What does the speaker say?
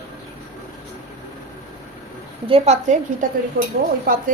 যে পাত্রে ঘিটা তৈরি করব ওই পাত্রে।